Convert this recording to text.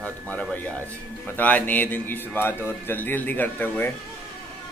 तुम्हारा भाई आज मतलब आज नए दिन की शुरुआत और जल्दी जल्दी करते हुए।